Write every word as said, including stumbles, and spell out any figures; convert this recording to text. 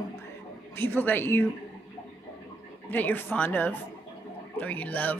People that you that you're fond of or you love.